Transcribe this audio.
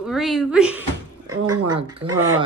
Reese. Oh my God.